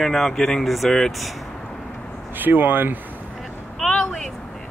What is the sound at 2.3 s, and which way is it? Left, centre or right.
Speech, right.